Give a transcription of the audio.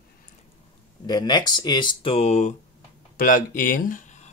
The next is to plug in.